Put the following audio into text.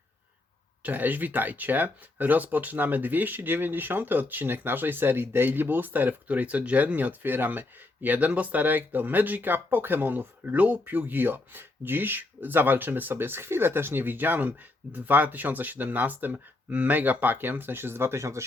Cześć, witajcie. Rozpoczynamy 290. odcinek naszej serii Daily Booster, w której codziennie otwieramy jeden boosterek do Magica, Pokémonów lub Yu-Gi-Oh! Dziś zawalczymy sobie z chwilę też niewidzianym 2017 Megapackiem, w sensie z 2017.